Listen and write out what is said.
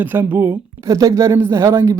Yöntem bu. Peteklerimizde herhangi